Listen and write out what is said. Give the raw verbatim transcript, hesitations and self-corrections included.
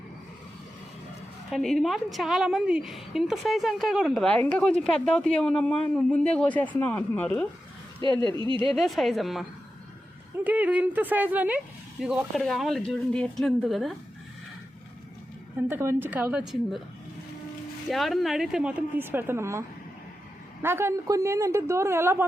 కానీ ఇది మాత్రం చాలామంది ఇంత సైజు వంకాయ కూడా ఉంటుందా, ఇంకా కొంచెం పెద్ద అవుతాయి ఏమోనమ్మా, నువ్వు ముందే కోసేస్తున్నావు అంటున్నారు. లేదు లేదు, ఇది ఇదేదే సైజ్ అమ్మా. ఇంకా ఇది ఇంత సైజులోనే ఇది ఒక్కటి కావాలి చూడండి ఎట్లుందో కదా, ఎంత మంచి కలర్ వచ్చిందో. ఎవరన్నా అడిగితే మాత్రం తీసి పెడతానమ్మా. నాకు అన్ని కొన్ని ఏంటంటే దూరం ఎలా.